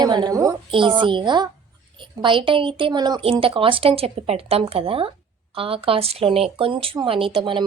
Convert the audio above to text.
మనము ఈజీగా బయట అయితే మనం ఇంత కాస్ట్ అని చెప్పి పెడతాం కదా, ఆ కాస్ట్లోనే కొంచెం మనీతో మనం.